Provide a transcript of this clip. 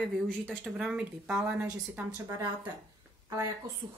Využít, až to budeme mít vypálené, že si tam třeba dáte, ale jako sucho.